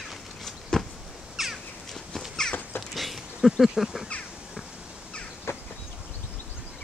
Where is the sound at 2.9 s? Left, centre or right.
Centre.